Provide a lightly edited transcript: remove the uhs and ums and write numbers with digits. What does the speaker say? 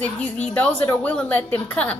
If you those that are willing, let them come.